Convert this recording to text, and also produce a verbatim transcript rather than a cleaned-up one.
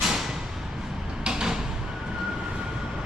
(no speech)